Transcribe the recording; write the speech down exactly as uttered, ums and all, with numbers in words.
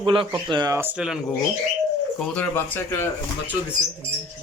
গুলা অস্ট্রেলিয়ান ঘুঘু কবুতরের বাচ্চা, একটা বাচ্চাও দিছে।